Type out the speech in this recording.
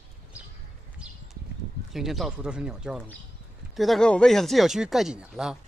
听见到处都是鸟叫了吗？对，大哥，我问一下，这小区盖几年了？